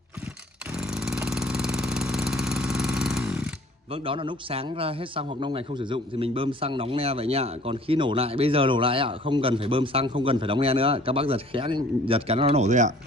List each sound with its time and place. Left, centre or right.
0.7 s engine: centre
3.9 s a man's voice: right